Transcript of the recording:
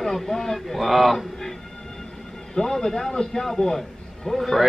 Wow. So the Dallas Cowboys.